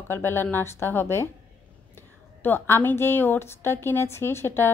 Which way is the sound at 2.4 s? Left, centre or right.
Left.